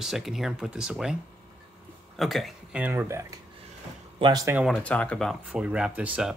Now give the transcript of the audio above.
A second here and put this away. Okay, and we're back. Last thing I want to talk about before we wrap this up.